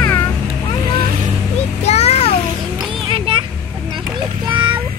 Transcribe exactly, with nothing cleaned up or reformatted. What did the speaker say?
Lalu hijau. Ini ada warna hijau.